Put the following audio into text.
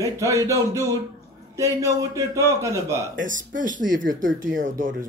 They tell you don't do it, they know what they're talking about. Especially if your 13-year-old daughter's